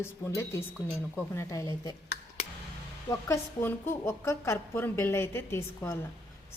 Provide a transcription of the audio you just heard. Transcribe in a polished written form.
స్పూన్లే తీసుకున్నాను coconut oil అయితే. ఒక్క స్పూన్కు ఒక్క కర్పూరం బిళ్ళ అయితే తీసుకోవాలి.